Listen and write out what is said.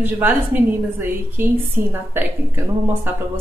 De várias meninas aí que ensinam a técnica. Não vou mostrar pra